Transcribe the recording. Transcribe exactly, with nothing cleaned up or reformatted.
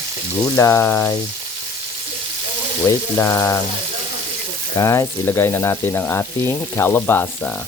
Gulay. Wait lang. Guys, ilagay na natin ang ating kalabasa.